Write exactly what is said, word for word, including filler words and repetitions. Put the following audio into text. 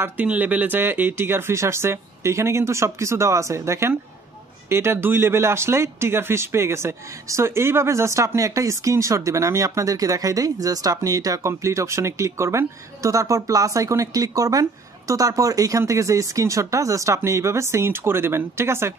তিন লেভেলে যায় এই টিগার ফিশ আসছে। এইখানে কিন্তু সবকিছু দেওয়া আছে, দেখেন এটা দুই লেভেলে আসলেই টিগার ফিশ পেয়ে গেছে। সো এইভাবে জাস্ট আপনি একটা স্ক্রিনশট দিবেন, আমি আপনাদেরকে দেখাই দিই। জাস্ট আপনি এটা কমপ্লিট অপশনে ক্লিক করবেন, তো তারপর প্লাস আইকনে ক্লিক করবেন, তো তারপর এইখান থেকে যে স্ক্রিনশটটা জাস্ট আপনি এইভাবে সেন্ড করে দেবেন, ঠিক আছে।